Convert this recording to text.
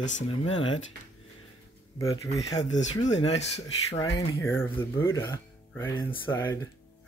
This in a minute, but we have this really nice shrine here of the Buddha right inside.